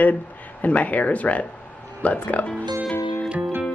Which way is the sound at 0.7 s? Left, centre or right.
Left.